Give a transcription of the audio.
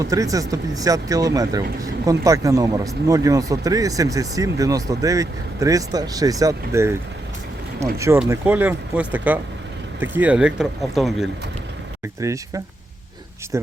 130-150 км. Контактний номер 093 77 99 369. О, чорний колір, ось такий електроавтомобіль. Електричка.